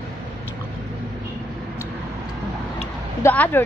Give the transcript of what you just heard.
The other